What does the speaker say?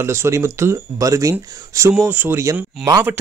Sorimuthu, Parveen, Sumo சூரியன், மாவட்ட